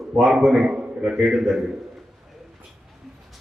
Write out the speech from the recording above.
పాల్గొని ఇలా చేయడం జరిగింది.